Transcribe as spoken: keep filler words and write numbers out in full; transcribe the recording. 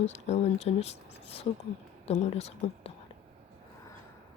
완전히 소금 덩어리, 소금 덩어리.